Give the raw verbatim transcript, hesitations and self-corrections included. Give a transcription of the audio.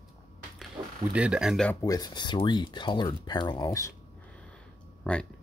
We did end up with three colored parallels, right?